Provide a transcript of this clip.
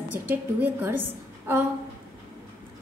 Subjected to a curse.